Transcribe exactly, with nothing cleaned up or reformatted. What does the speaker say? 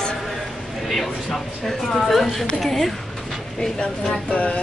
Okej. Jag gillar inte att.